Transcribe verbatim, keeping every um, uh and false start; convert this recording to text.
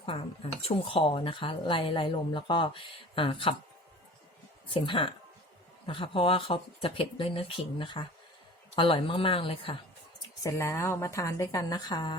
ความชุ่มคอนะคะไล่ไล่ลมแล้วก็ ขับ เสมหะ นะคะ เพราะว่าเขาจะเผ็ดด้วยเนื้อขิงนะคะ อร่อยมากๆเลยค่ะ เสร็จแล้วมาทานด้วยกันนะคะ